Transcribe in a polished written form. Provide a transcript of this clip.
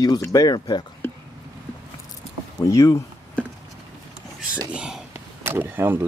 Use a bearing packer. When you see where the handle.